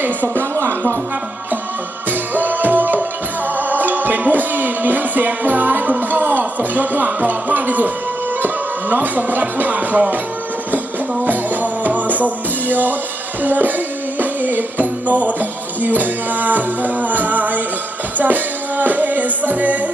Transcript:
สมรักอ่างทองครับ เป็นผู้ที่มีน้ำเสียงคล้ายคุณพ่อสมยศอ่างทองมากที่สุด น้องสมรักอ่างทอง นอสมยศและรีบกำหนดคิวงานได้ ใจ แสดง